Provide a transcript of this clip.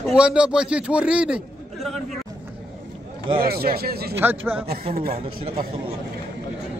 وأنا بغيتي توريني. لا. شحال تباع؟ قسم الله، داكشي اللي قسم الله.